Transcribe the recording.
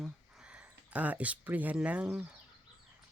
Isprehan ng.